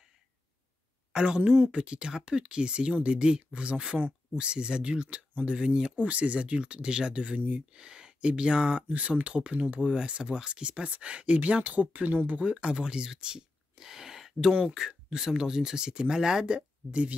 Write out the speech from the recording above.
Alors nous, petits thérapeutes qui essayons d'aider vos enfants ou ces adultes en devenir ou ces adultes déjà devenus, eh bien, nous sommes trop peu nombreux à savoir ce qui se passe et bien trop peu nombreux à avoir les outils. Donc, nous sommes dans une société malade, des